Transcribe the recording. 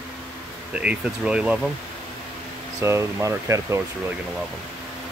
The aphids really love them, so the monarch caterpillars are really going to love them.